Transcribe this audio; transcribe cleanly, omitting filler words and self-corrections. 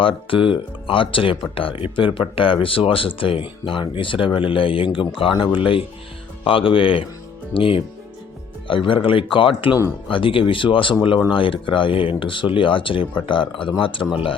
பார்த்து ஆச்சரியப்பட்டார். இப்பேற்பட்ட விசுவாசத்தை நான் இஸ்ரவேலில் எங்கும் காணவில்லை. ஆகவே நீ இவர்களை காட்டிலும் அதிக விசுவாசம் உள்ளவனாக இருக்கிறாயே என்று சொல்லி ஆச்சரியப்பட்டார். அது மாத்திரமல்ல,